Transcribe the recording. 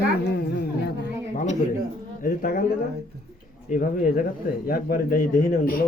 ভালো করে এই যে তাকান দাদা, এইভাবে এই জায়গাতে একবারে দেখি নেবেন। বলো।